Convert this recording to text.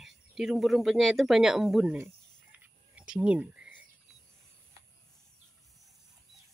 Di rumput-rumputnya itu banyak embun. Dingin.